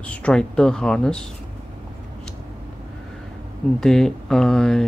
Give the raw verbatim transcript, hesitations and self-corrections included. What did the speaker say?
Strider harness. They I.